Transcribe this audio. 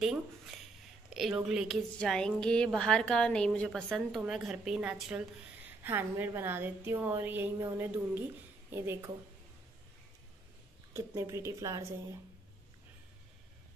ये लोग लेके जाएंगे, बाहर का नहीं मुझे पसंद, तो मैं घर पे ही नेचुरल हैंडमेड बना देती हूँ और यही मैं उन्हें दूंगी। ये देखो कितने प्रीटी फ्लावर्स हैं ये।